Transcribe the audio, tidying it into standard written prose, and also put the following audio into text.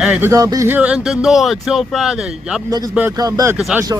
Hey, they're gonna be here in Donora till Friday. Y'all niggas better come back, because I sure